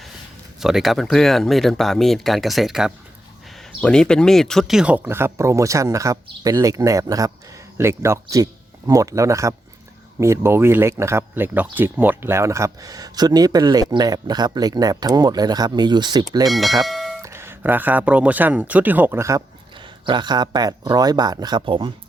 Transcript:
สวัสดีครับเพื่อนๆมีดเดินป่ามีดการเกษตรครับ วันนี้เป็นมีดชุดที่ 6 นะครับโปรโมชั่นนะครับเป็นเหล็กแหนบนะครับ เหล็กดอกจิกหมดแล้วนะครับ มีดโบวี่เล็กนะครับเหล็กดอกจิกหมดแล้วนะครับ ชุดนี้เป็นเหล็กแหนบนะครับเหล็กแหนบทั้งหมดเลยนะครับ มีอยู่ 10 เล่มนะครับ ราคาโปรโมชั่นชุดที่ 6 นะครับ ราคา 800 บาทนะครับผม